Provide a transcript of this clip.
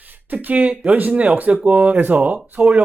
특히 연신내 역세권에서 서울역